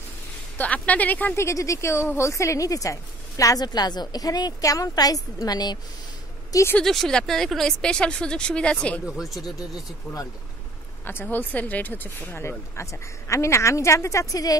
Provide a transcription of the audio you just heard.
তো আপনাদের এখান থেকে যদি কেউ হোলসেলে নিতে চায় প্লাজো ট্লাজো, এখানে কেমন প্রাইস, মানে কি সুযোগ সুবিধা, আপনাদের কোনো স্পেশাল সুযোগ সুবিধা আছে? আমাদের হোলসেল রেটে দিচ্ছি 400। আচ্ছা, হোলসেল রেট হচ্ছে 400। আচ্ছা, আমি জানতে চাচ্ছি যে